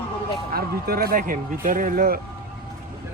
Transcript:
আর ভিতরে দেখেন, ভিতরে হলো।